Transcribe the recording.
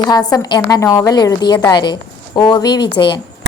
ഇതിഹാസം എന്ന novel എഴുതിയതാര്? OV Vijayan.